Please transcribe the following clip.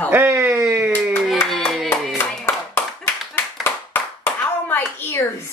Hey! Ow, my ears!